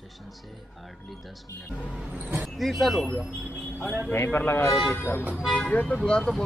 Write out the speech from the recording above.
Station से hardly 10 minute. 30 साल हो गया। यहीं पर लगा रहे हो 30 साल? ये तो दुकान तो।